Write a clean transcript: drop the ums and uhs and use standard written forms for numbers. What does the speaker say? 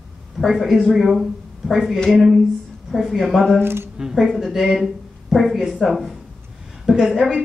Pray for Israel, pray for your enemies, pray for your mother, pray for the dead, pray for yourself. Because every